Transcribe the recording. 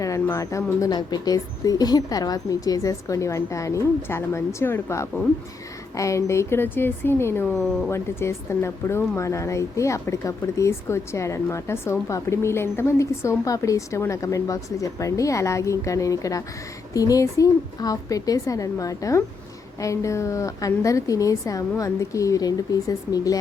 అనమాట, ముందు నాకు పెట్టేసి తర్వాత మీరు చేసేసుకోండి వంట అని. చాలా మంచివాడు పాపం. అండ్ ఇక్కడ వచ్చేసి నేను వంట చేస్తున్నప్పుడు మా నాన్న అయితే అప్పటికప్పుడు తీసుకొచ్చాడనమాట సోంపాపిడి. మీలో ఎంతమందికి సోంపాపిడి ఇష్టమో నా కమెంట్ బాక్స్లో చెప్పండి. అలాగే ఇంకా నేను ఇక్కడ తినేసి హాఫ్ పెట్టేశాను అనమాట. అండ్ అందరూ తినేసాము, అందుకే ఈ 2 పీసెస్ మిగిలాయి.